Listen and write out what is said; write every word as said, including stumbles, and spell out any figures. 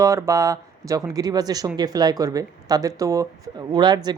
বা যখন গিরিবাজের সঙ্গে ফ্লাই করবে, তাদের তো উড়ার যে।